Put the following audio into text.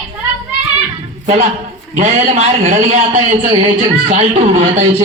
चला घ्या यायला बाहेर घराला घ्या आता. यायचं यायचे साल्ट उडू आता याचे.